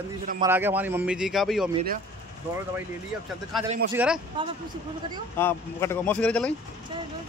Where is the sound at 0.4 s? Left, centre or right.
Centre.